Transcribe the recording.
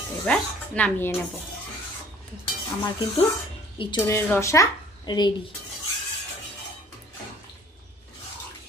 এবার নামিয়ে নেব। আমার কিন্তু ইঁচড়ের রসা রেডি।